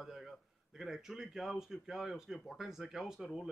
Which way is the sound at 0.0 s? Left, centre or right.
Centre.